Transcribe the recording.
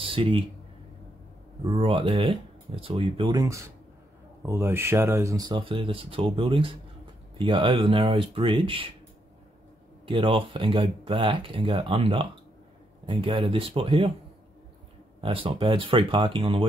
City right there. That's all your buildings. All those shadows and stuff there, that's the tall buildings. If you go over the Narrows Bridge, get off and go back and go under and go to this spot here. That's not bad. It's free parking on the